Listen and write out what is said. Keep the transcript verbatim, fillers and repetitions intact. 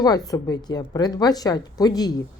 События, передбачать події.